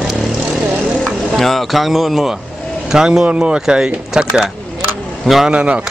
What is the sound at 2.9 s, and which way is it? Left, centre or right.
Speech, centre.